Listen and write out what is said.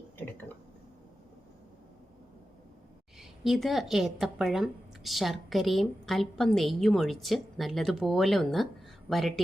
എടുക്കണം. ഇത് ഏത്തപ്പഴം ശർക്കരയും അല്പം നെയ്യും ഒഴിച്ച് നല്ലതുപോലെ ഒന്ന് വരട്ടി.